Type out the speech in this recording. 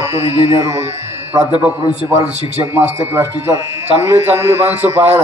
Doctor, engineer, प्राध्यापक, principal, शिक्षक, मास्तर, क्लास टीचर, चांगले चांगले माणसं पाहायला.